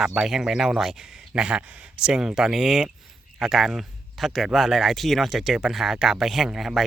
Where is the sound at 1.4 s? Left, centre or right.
Right.